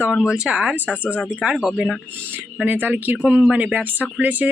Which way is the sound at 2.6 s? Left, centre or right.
Right.